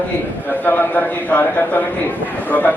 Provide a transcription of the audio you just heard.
పెద్దలందరికీ, కార్యకర్తలకి.